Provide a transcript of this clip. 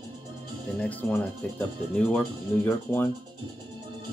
The next one, I picked up the New York one.